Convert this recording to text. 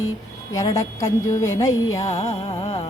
ಎರಡಕ್ಕಂಜುವೆನಯ್ಯ.